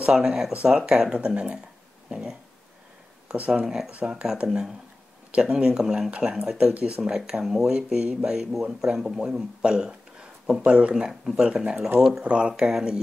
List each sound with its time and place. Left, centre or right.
0.0 s speech: centre
2.0 s a sound: centre
3.3 s speech: right
3.6 s speech: centre; by 7.0 s right
7.0 s speech: centre
7.7 s speech: centre
10.7 s speech: right
12.3 s speech: right